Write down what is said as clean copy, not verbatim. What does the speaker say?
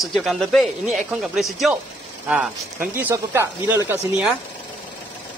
Sejukkan lebih. Ini aircon tak boleh sejuk. Ha, tangki sudah buka bila lekat sini ah.